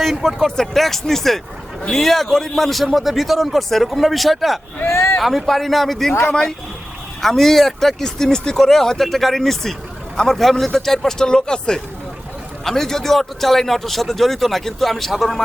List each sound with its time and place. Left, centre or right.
0.0 s speech: centre
4.9 s a sound: left
5.2 s speech: centre
7.2 s speech: centre